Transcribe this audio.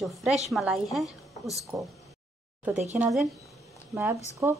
जो फ्रेश मलाई है उसको। तो देखिए नाज़रीन, मैं अब इसको